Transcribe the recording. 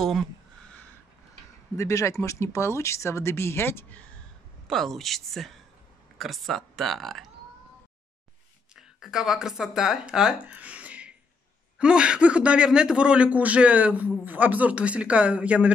Добежать, может, не получится, а вот добегать получится. Красота! Какова красота, а? Ну, к выходу, наверное, этого ролика уже обзор Василька я, наверное,